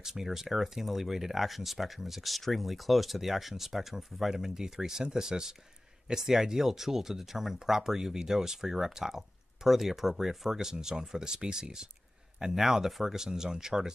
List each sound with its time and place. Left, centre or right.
0.0 s speech: centre